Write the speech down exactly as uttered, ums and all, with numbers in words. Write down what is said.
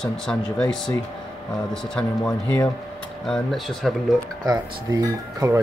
Sangiovese, uh, this Italian wine here. And let's just have a look at the coloration.